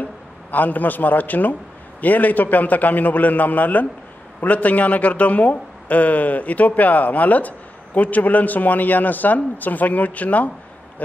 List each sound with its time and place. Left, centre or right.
0.5 s a man's voice: left